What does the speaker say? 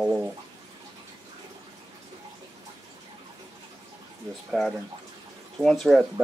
Follow this pattern. So once we're at the